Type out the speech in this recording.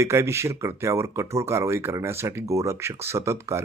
बेकायदेशीर कृत्यावर कठोर कारवाई करण्यासाठी गोरक्षक सतत कार्य.